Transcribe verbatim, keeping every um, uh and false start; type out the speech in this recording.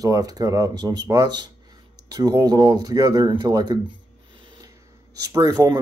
Still have to cut out in some spots to hold it all together until I could spray foam it.